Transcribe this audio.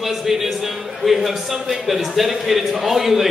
Lesbianism, we have something that is dedicated to all you ladies.